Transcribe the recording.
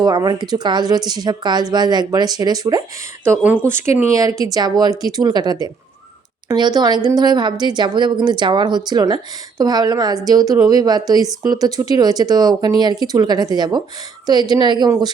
আমার কিছু কাজ রয়েছে, সেসব কাজ বাজ একবারে সেরে সুরে তো অঙ্কুশকে নিয়ে আর কি যাবো আর কি চুল কাটাতে। যেহেতু অনেকদিন ধরে ভাবছি যাবো যাবো, কিন্তু যাওয়ার হচ্ছিলো না। তো ভাবলাম আজ যেহেতু রবিবার, তো স্কুলে তো ছুটি রয়েছে, তো ওকে নিয়ে আর কি চুল কাটাতে যাব। তো এর জন্য আর কি অঙ্কুশ।